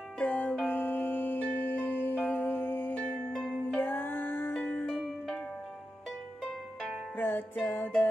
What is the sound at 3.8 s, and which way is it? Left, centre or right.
Music, left.